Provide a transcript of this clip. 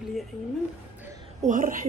ليا ايمن وهالرحيل.